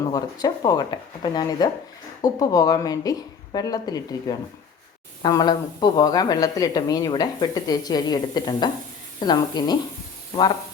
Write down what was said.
ഒന്ന് കുറച്ച് പോകട്ടെ. അപ്പം ഞാനിത് ഉപ്പ് പോകാൻ വേണ്ടി വെള്ളത്തിലിട്ടിരിക്കുകയാണ്. നമ്മൾ ഉപ്പ് പോകാൻ വെള്ളത്തിലിട്ട മീൻ ഇവിടെ വെട്ടി തേച്ച് കഴുകി എടുത്തിട്ടുണ്ട്. ഇത് നമുക്കിനി.